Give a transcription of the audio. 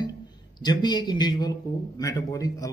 जब भी एक इंडिविजुअल को मेटाबॉलिक।